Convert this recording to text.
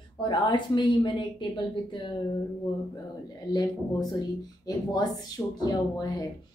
और आर्च में ही मैंने एक टेबल विथ वो लैम्प, वो सॉरी एक वॉश शो किया हुआ है।